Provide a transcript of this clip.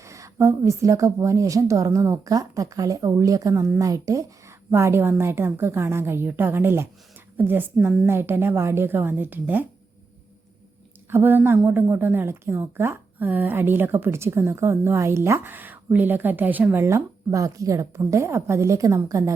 അപ്പോൾ വിസിലൊക്കെ പോയതിന് ശേഷം തുറന്ന് നോക്കുക. തക്കാളി ഉള്ളിയൊക്കെ നന്നായിട്ട് വാടി വന്നതായിട്ട് നമുക്ക് കാണാൻ കഴിയും കേട്ടോ. കണ്ടില്ലേ? അപ്പോൾ ജസ്റ്റ് നന്നായിട്ട് തന്നെ വാടിയൊക്കെ വന്നിട്ടുണ്ട്. അപ്പോൾ ഇതൊന്ന് അങ്ങോട്ടും ഇങ്ങോട്ടും ഒന്ന് ഇളക്കി നോക്കുക. അടിയിലൊക്കെ പിടിച്ചിരിക്കാൻ നോക്കുക, ഒന്നും ആയില്ല. ഉള്ളിലൊക്കെ അത്യാവശ്യം വെള്ളം ബാക്കി കിടപ്പുണ്ട്. അപ്പോൾ അതിലേക്ക് നമുക്ക് എന്താ